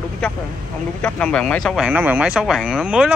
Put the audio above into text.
Đúng chất rồi, không đúng chất, 5 vạn mấy 6 vạn, 5 vạn mấy 6 vạn nó mới lắm.